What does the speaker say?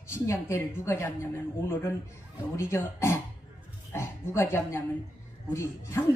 신장대를 누가 잡냐면 오늘은 우리 저 누가 잡냐면 우리 향.